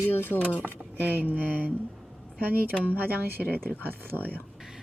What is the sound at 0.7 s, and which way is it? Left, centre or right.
Speech, right.